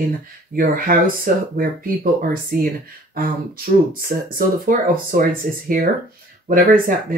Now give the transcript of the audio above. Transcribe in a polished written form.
In your house where people are seeing truths. So the Four of Swords is here. Whatever is happening.